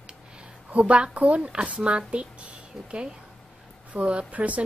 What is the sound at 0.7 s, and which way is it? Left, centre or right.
A woman's voice, right.